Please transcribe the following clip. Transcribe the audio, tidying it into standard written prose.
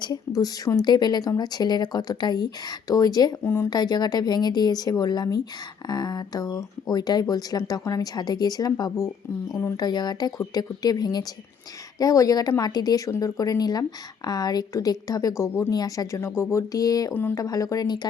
শুনতেই পেলে তোমরা ছেলেরা কতটাই। তো ওই যে উনুনটা ওই জায়গাটায় ভেঙে দিয়েছে বললামই, তো ওইটাই বলছিলাম। তখন আমি ছাদে গিয়েছিলাম, বাবু উনুনটা ওই জায়গাটায় খুঁটে খুঁটিয়ে ভেঙেছে। যাই হোক, ওই জায়গাটা মাটি দিয়ে সুন্দর করে নিলাম। আর একটু দেখতে হবে গোবর নিয়ে আসার জন্য, গোবর দিয়ে উনুনটা ভালো করে নিকাল।